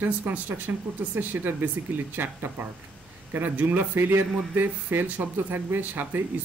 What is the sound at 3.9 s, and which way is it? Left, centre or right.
Speech, right.